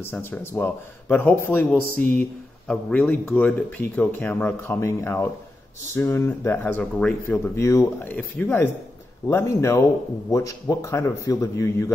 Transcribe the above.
Sensor as well. But hopefully we'll see a really good Pico camera coming out soon that has a great field of view. If you guys let me know what kind of field of view you